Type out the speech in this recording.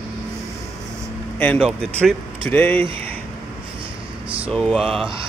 End of the trip today. So.